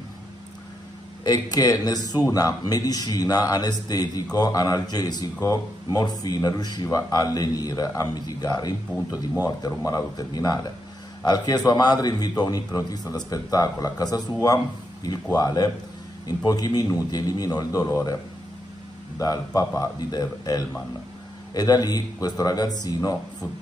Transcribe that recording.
E che nessuna medicina, anestetico, analgesico, morfina riusciva a lenire, a mitigare, in punto di morte, era un malato terminale. Al che sua madre invitò un ipnotista da spettacolo a casa sua, il quale in pochi minuti eliminò il dolore dal papà di Dave Elman. E da lì questo ragazzino fu